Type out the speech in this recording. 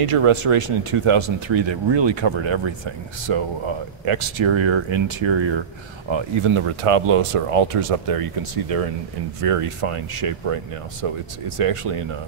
Major restoration in 2003 that really covered everything. So exterior, interior, even the retablos or altars up there, you can see they're in very fine shape right now. So it's actually in a